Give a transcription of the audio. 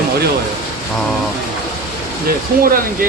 어려워요. 아. 이제 송어라는 게.